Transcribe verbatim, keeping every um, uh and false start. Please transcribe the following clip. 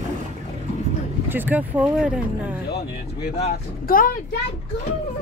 Just go forward and uh... Telling you, it's with that. Go, Dad, go!